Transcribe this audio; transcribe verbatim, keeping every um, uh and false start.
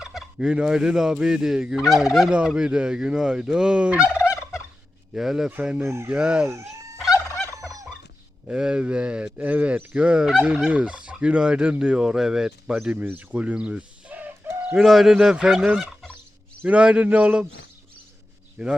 Günaydın abi de, günaydın abi de, günaydın. Gel efendim gel. Evet, evet gördünüz. Günaydın diyor evet badimiz, kulümüz. Günaydın efendim. Günaydın oğlum.